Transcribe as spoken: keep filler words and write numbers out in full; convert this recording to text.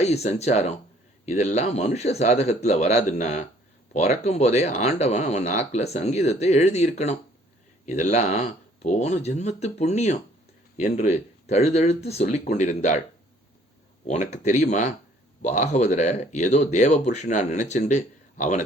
சஞ்சாரம் இதெல்லாம் மனுஷ சாதகத்தில் வராதுன்னா பிறக்கும் போதே ஆண்டவன் அவன் நாக்கில் சங்கீதத்தை எழுதியிருக்கணும். இதெல்லாம் போன ஜென்மத்து புண்ணியம் என்று தழுதழுத்து சொல்லிக் கொண்டிருந்தாள். உனக்கு தெரியுமா, பாகவதரை ஏதோ தேவபுருஷனா நினைச்சுண்டு அவனை